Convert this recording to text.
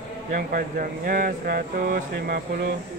Yang panjangnya 150.